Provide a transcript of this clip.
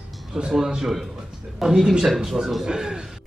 ちょっと相談しようよとかっつって。あ、ミーティングしたりもします。そうそう。